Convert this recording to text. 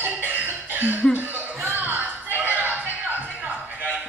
No, take it off, take it off, take it off. I got it.